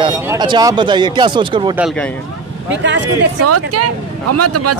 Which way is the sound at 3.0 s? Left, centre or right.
Right.